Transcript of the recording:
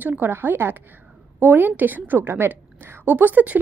করা হয় এক ওরিয়েন্টেশন প্রোগ্রামের। উপস্থিত ছিলেন।